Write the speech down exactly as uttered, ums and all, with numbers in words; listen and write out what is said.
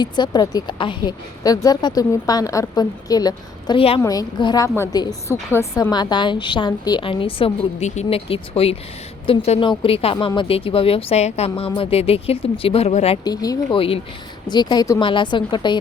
चं प्रतीक आहे. तर जर का तुम्ही पान अर्पण केलं तर यामुळे घरामध्ये सुख, समाधान, शांती आणि समृद्धी ही नक्कीच होईल. तुमचं नोकरी कामामध्ये किंवा व्यवसाय कामामध्ये देखील तुमची भरभराटीही होईल. जे काही तुम्हाला संकट.